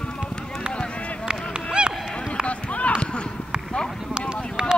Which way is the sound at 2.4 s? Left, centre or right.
Left.